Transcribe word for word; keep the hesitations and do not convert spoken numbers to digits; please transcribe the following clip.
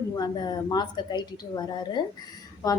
அந்த மாஸ்க்கை கழட்டிட்டு வராரு.